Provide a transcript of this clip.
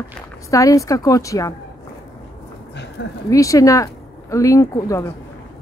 Starinska kočija. Više na linku, dobro.